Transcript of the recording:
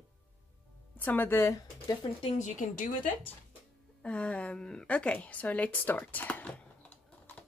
Some of the different things you can do with it. Okay, so let's start.